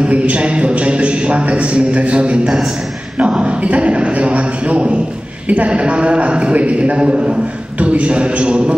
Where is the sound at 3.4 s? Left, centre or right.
Right.